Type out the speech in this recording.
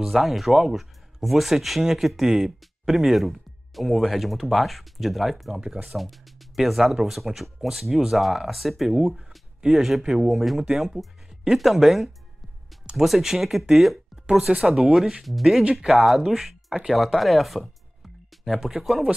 Usar em jogos, você tinha que ter, primeiro, um overhead muito baixo de drive, porque é uma aplicação pesada para você conseguir usar a CPU e a GPU ao mesmo tempo, e também você tinha que ter processadores dedicados àquela tarefa, né? Porque quando você